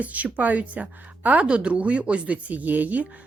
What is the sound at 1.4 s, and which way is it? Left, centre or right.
Speech, right.